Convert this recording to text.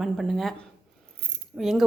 பண்ணுங்கள். எங்கள்.